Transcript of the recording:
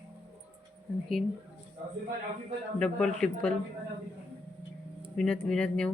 आणखीन डब्बल टिब्बल विणत विणत नेऊ.